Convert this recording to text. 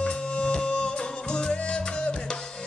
Forever.